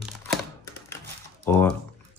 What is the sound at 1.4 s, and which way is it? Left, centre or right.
Speech, centre.